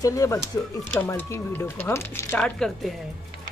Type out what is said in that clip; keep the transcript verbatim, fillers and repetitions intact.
चलिए बच्चों, इस कमाल की वीडियो को हम स्टार्ट करते हैं।